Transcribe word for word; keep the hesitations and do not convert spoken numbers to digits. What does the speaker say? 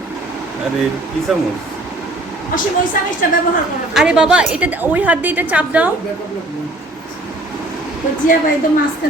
আরে কি চামচ? অসীম, ওই চামচটা ব্যবহার করো। আরে বাবা, এটা ওই হাত দিয়ে এটা চাপ দাও। তো জিয়া ভাই তো মাঝখানে।